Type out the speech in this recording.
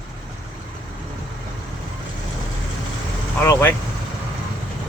હાલો ભાઈ.